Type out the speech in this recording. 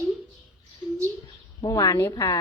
เมื่อวานนี้พา